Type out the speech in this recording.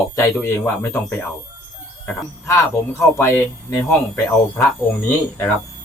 บอกใจตัวเองว่าไม่ต้องไปเอา นะครับ ถ้าผมเข้าไปในห้องไปเอาพระองค์นี้นะครับ